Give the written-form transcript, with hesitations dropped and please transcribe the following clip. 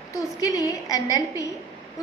तो उसके लिए NLP।